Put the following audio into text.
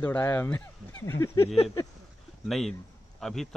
दौड़ाया हमें। ये नहीं, अभी।